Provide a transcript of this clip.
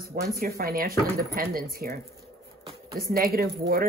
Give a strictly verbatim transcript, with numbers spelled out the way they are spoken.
Wants your financial independence here. This negative water.